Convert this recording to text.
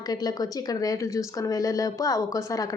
మార్కెట్లోకి వచ్చి ఇక్కడ రేట్లు చూసుకొని వెళ్ళేలోపు ఒక్కోసారి అక్కడ.